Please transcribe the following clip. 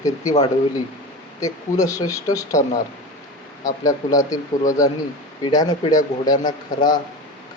कीर्ती वाढविली ते कुलश्रेष्ठच ठरणार. आपल्या कुलातील पूर्वजांनी पिढ्यानपिढ्या घोड्यांना खरा.